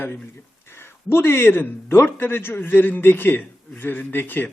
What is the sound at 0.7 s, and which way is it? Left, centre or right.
A man's voice, left.